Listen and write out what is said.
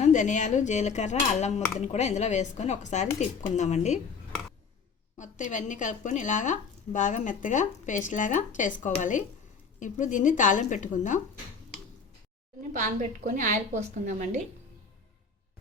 ధనియాలు, జీలకర్ర, అల్లం ముద్దను కూడా ఇందులో వేసుకొని ఒకసారి తిప్పుకుందామండి. మొత్తం ఇవన్నీ కలుపుకొని ఇలాగా బాగా మెత్తగా పేస్ట్ లాగా చేసుకోవాలి. ఇప్పుడు దీన్ని తాళం పెట్టుకుందాం. పాన్ పెట్టుకొని ఆయిల్ పోసుకుందామండి.